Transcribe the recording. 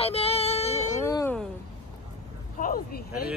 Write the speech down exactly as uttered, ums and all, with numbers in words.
Mm. Hoes be hating.